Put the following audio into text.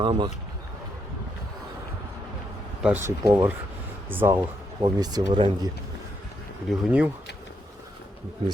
Перший поверх, зал повністю в оренді бігунів.